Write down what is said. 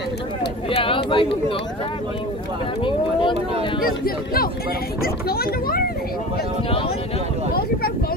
Yeah, I was like, don't grab me. Grab me. No, just go underwater then. No. Hold your breath, go.